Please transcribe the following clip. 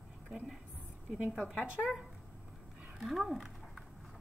My goodness. Do you think they'll catch her? I don't know.